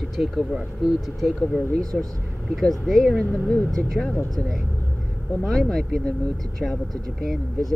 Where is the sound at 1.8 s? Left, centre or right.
Right.